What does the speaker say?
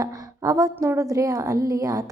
ಅವತ್ತು ನೋಡಿದ್ರೆ ಅಲ್ಲಿ.